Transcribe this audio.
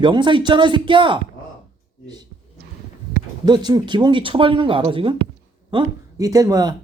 명사 있잖아, 이 새끼야. 아, 예. 너 지금 기본기 처발리는 거 알아, 지금? 어? 이 that 뭐야?